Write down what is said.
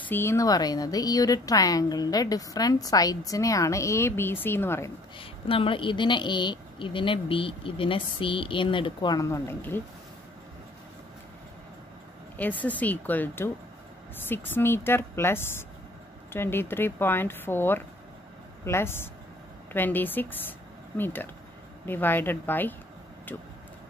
C എന്ന് പറയുന്നത് ഈ ഒരു ട്രയാങ്കിളിന്റെ ഡിഫറെൻറ്റ് സൈഡ്സിനെയാണ് A, B, C എന്ന് പറയുന്നത്. ഇപ്പം നമ്മൾ ഇതിനെ എ, ഇതിനെ ബി, ഇതിനെ C എന്നെടുക്കുകയാണെന്നുണ്ടെങ്കിൽ S is equal to 6 metre plus 23.4 plus 26 metre divided by 2.